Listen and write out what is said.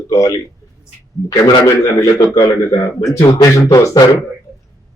నిలదొక్కోవాలి, cameraman గా నిలదొక్కాలనే ఒక మంచి ఉద్దేశంతో వస్తారు.